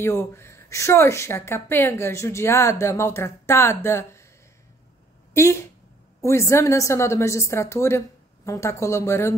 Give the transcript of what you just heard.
Xoxa, capenga, judiada, maltratada. E o Exame Nacional da Magistratura não está colaborando.